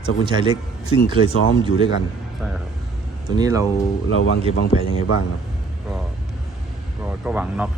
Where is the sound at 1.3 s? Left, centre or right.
Left.